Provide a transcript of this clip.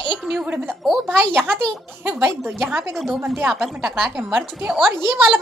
एक new video में। ओ भाई यहाँ पे तो दो बंदे आपस में टकरा के मर चुके हैं और ये वाला।